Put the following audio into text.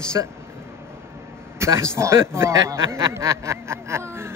That's the.